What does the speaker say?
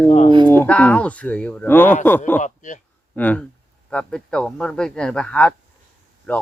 ด่าเฮาเสยอยู่ โอ้ เสยแบบนี้ เออ ก็ไปตกมันไปไหนไปหา